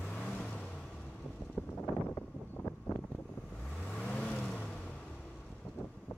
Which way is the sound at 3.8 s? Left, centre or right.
Centre.